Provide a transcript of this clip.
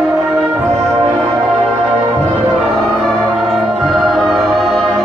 (no speech)